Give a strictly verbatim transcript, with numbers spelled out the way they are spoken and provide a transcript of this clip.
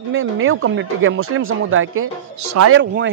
में मेव कम्युनिटी के मुस्लिम समुदाय के शायर हुए।